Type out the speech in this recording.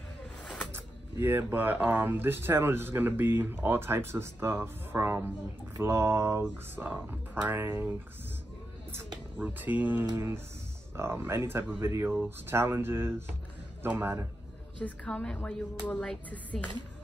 Yeah, but this channel is just gonna be all types of stuff, from vlogs, pranks, routines, any type of videos, challenges, don't matter. Just comment what you would like to see.